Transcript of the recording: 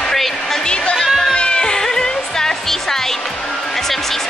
Right, nandito na kami sa Seaside. SM Seaside.